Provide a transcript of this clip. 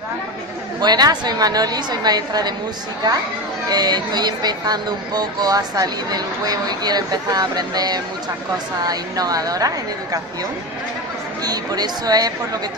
Buenas, soy Manoli, soy maestra de música. Estoy empezando un poco a salir del huevo y quiero empezar a aprender muchas cosas innovadoras en educación y por eso es por lo que estoy.